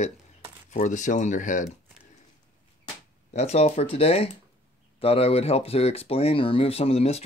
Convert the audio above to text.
For the cylinder head. That's all for today. Thought I would help to explain and remove some of the mystery.